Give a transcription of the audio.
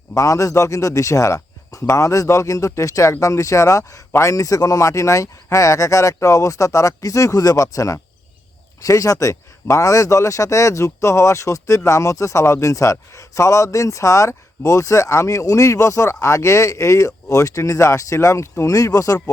বাংলাদেশ দল কিন্তু দিশেহারা। বাংলাদেশ দল কিন্তু টেস্টে একদম দিশেহারা, পায়ের নিচে কোনো মাটি নাই। হ্যাঁ, একাকার একটা অবস্থা, তারা কিছুই খুঁজে পাচ্ছে না। সেই সাথে বাংলাদেশ দলের সাথে যুক্ত হওয়ার স্বস্তির নাম হচ্ছে সালাউদ্দিন স্যার। সালাউদ্দিন স্যার বলছে, আমি 19 বছর আগে এই ওয়েস্ট ইন্ডিজে আসছিলাম, কিন্তু 19 বছর।